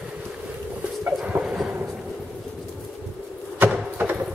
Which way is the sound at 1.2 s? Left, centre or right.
Right.